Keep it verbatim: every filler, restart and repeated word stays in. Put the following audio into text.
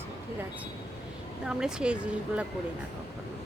ঠিক আছে, কিন্তু আমরা সেই জিনিসগুলো করি না কখনো।